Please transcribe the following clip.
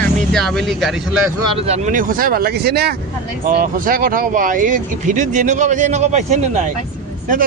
আমি এতিয়া আবেলি গাড়ী চলাই আছোঁ আৰু জানমণি, সঁচাই ভাল লাগিছে নে? ভাল লাগিছে। অঁ, সঁচাই কথা ক'বা, এই ভিডিঅ'ত যেনেকুৱা পাইছে এনেকুৱা পাইছে নে নাই? পাইছো। নে?